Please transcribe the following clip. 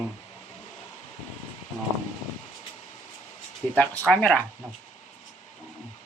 Oh. Kita ka sa camera, no?